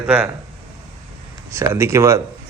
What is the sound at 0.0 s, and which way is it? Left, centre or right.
Speech, centre.